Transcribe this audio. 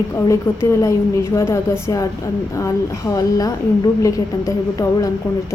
ಅವಳಿಗೆ ಗೊತ್ತಿರಲ್ಲ ಇವ್ನು ನಿಜವಾದ ಅಗಸ್ತ್ಯ ಅಲ್ಲ, ಇವ್ನು ಡೂಪ್ಲಿಕೇಟ್ ಅಂತ ಹೇಳ್ಬಿಟ್ಟು ಅವಳು ಅಂದ್ಕೊಂಡಿರ್ತಾಳೆ.